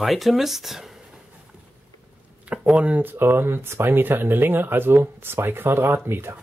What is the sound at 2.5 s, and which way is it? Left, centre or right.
Speech, right.